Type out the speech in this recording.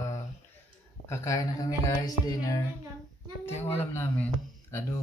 Kakain na kami guys, dinner. Ito yung ulam namin. Adobo.